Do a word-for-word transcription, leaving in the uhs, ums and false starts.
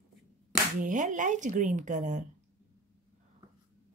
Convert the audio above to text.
ये है light green colour.